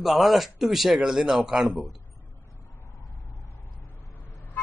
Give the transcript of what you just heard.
ಬಹಳಷ್ಟು ವಿಷಯಗಳಲ್ಲಿ ನಾವು ಕಾಣಬಹುದು.